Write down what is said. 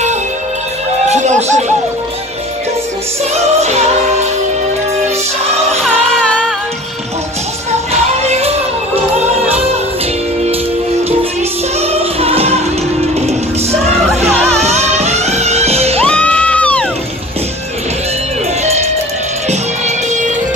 You know, sing. Gets me so high, so high. Oh, just about you. Gets me so high, so high.